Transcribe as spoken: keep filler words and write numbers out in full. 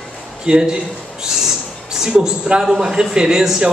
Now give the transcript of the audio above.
Que é de se mostrar uma referência.